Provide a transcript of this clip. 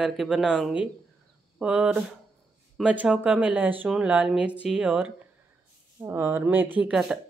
करके बनाऊंगी। और मैं छौका में लहसुन, लाल मिर्ची और मेथी का।